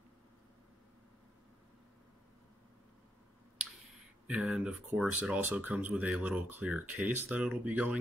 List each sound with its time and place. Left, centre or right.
4.3 s speech: centre